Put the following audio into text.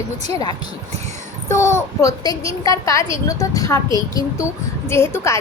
গুছিয়ে রাখি। তো প্রত্যেক দিনকার কাজ এগুলো তো থাকেই, কিন্তু যেহেতু কাজ।